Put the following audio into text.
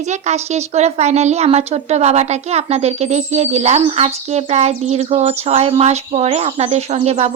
যে কাজ শেষ করে ফাইনালি আমার ছোট্ট বাবাটাকে আপনাদেরকে দেখিয়ে দিলাম। আজকে প্রায় দীর্ঘ 6 মাস পরে আপনাদের সঙ্গে বাবু।